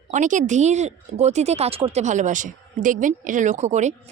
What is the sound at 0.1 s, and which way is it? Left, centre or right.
Speech, right.